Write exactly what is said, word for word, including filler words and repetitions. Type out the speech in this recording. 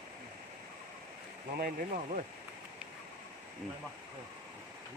Nang nai ren ma noi. Ừ.